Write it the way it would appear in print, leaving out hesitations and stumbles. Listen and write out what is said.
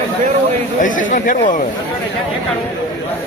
ફેરવો હવે.